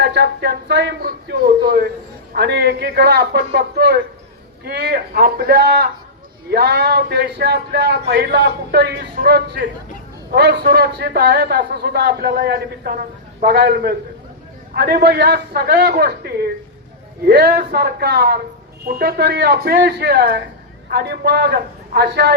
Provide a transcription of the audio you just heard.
त्याच्यात त्यांचाही मृत्यू होतोय. आणि एकीकडे आपण बघतोय की आपल्या या देशातल्या महिला कुठेही सुरक्षित असुरक्षित आहेत असं सुद्धा आपल्याला या निमित्तानं बघायला मिळतं. आणि मग या सगळ्या गोष्टी हे सरकार कुठंतरी अपयशी आहे आणि मग अशा.